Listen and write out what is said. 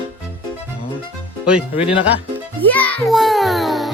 Uy, ready na ka? Yes!